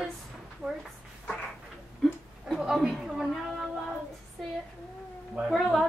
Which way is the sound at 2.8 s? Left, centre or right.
Centre.